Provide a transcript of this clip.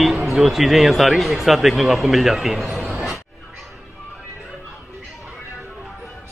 जो चीज़ें हैं सारी एक साथ देखने को आपको मिल जाती हैं।